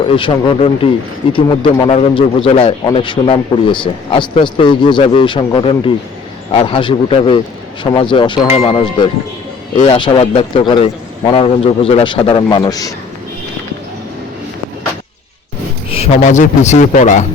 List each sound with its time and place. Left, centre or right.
0.1 s a man's voice: left
15.9 s a man's voice: left